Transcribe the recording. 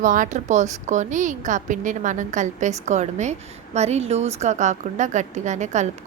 Water పోసుకొని ఇంకా ఆ పిండిని మనం కలిపేసుకోవడమే. మరీ లూజ్గా కాకుండా గట్టిగానే కలుపుకోవాలి.